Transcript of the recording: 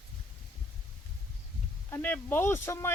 અને બહુ સમય.